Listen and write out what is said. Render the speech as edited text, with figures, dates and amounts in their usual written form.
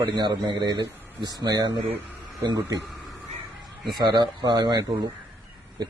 പടിഞ്ഞാറ് മേഖലയിൽ വിസ്മയ എന്നൊരു പെൺകുട്ടി, നിസ്സാര പ്രായമായിട്ടുള്ളൂ.